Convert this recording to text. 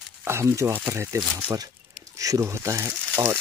हम जो वहाँ पर रहते वहाँ पर शुरू होता है और।